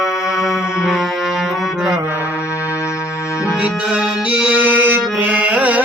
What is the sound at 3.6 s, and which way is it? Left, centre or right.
Music, centre.